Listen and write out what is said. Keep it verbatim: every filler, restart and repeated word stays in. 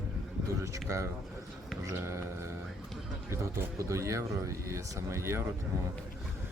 Дуже чекаю вже підготовку до Євро і саме Євро, тому.